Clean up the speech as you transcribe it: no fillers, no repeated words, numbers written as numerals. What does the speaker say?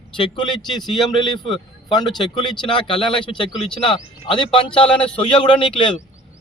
చెక్కులు ఇచ్చి CM relief fund చెక్కులు ఇచ్చినా, కళ్యాణ లక్ష్మి చెక్కులు ఇచ్చినా అది పంచాలనే సొయ్య కూడా నీకు లేదు.